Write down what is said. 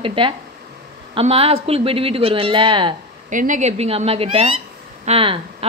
கிட்ட? அம்மா ஸ்கூலுக்கு போயிட்டு வீட்டுக்கு வருவேன்ல, என்ன கேட்பீங்க அம்மா கிட்ட? ஆ.